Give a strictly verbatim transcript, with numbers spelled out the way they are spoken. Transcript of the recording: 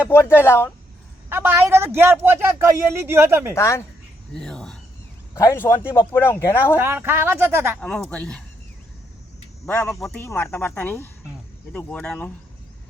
Pot જઈ લાવવાનું. આ બાઈક તો ઘેર પહોંચ્યા કહીએ લીધી હો તમે. તાન લ્યો. ખાઈને શાંતિ બપોરે ઊંઘે ના હોય. તાણ ખાવા જતા હતા. આમાં શું કરીએ? ભાઈ, આમાં પોતી મારતા મારતા નહીં, એ તો ગોડાનું.